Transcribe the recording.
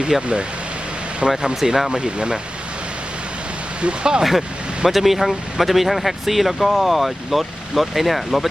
เพียบเลย ทำไมทำสีหน้ามาหินงั้นน่ะ หิวข้าว มันจะมีทั้งแท็กซี่แล้วก็ รถไอเนี่ยรถประ